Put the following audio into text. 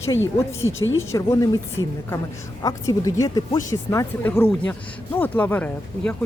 Чаї, от всі чаї з червоними цінниками. Акції будуть діяти по 16 грудня. Ну от лаваре. Я хочу.